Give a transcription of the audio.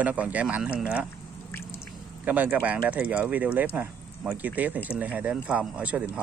Nó còn chảy mạnh hơn nữa. Cảm ơn các bạn đã theo dõi video clip ha. Mọi chi tiết thì xin liên hệ đến Phong ở số điện thoại.